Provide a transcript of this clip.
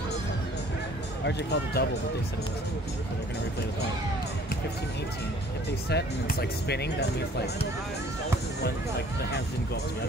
RJ called a double, but they said it wasn't. So they're gonna replay the point. 15-18. If they set and it's like spinning, that means like one, like the hands didn't go up together.